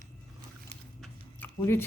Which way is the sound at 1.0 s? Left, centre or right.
Centre.